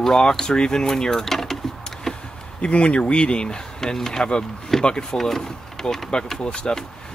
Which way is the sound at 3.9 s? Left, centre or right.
Centre.